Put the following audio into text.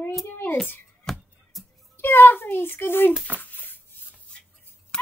Are you doing this? Get off me, Squidward.